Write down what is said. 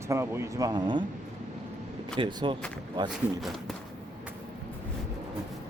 괜찮아 보이지만 이렇게 해서 왔습니다.